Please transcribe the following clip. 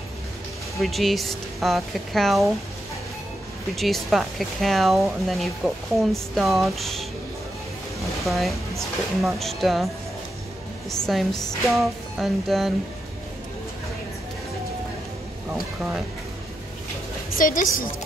Reduced cacao, reduced fat cacao, and then you've got cornstarch. Okay, it's pretty much the same stuff. And then, okay. So this is